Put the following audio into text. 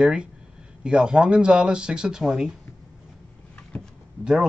You got Juan Gonzalez, 6 of 20. Daryl